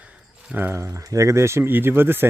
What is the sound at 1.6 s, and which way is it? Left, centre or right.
Speech, right.